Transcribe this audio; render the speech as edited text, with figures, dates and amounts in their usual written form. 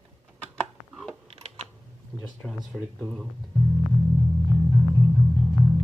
Just transfer it to.